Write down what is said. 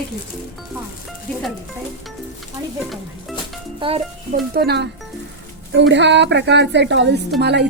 लीजिए. हां, दिक्कत नाही. आणि हे पण आहे. तर बोलतो ना, एवढ्या प्रकारचे टॉवेल्स तुम्हाला.